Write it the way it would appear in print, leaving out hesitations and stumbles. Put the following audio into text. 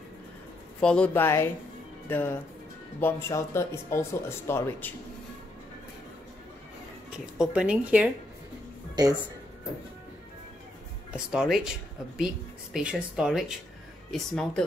Followed by the bomb shelter is also a storage. Okay, opening here is a storage, a big spacious storage. It's mounted.